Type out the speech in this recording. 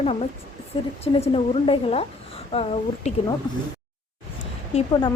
நம்ம சின்ன சின்ன உருண்டைகளாக உருட்டிக்கணும். இப்போ நம்ம.